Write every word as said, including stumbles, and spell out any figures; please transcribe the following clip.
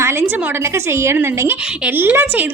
നാലഞ്ച് മോഡലൊക്കെ ചെയ്യണമെന്നുണ്ടെങ്കിൽ എല്ലാം ചെയ്ത്.